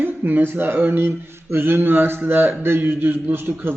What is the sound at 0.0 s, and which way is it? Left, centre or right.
Speech, right.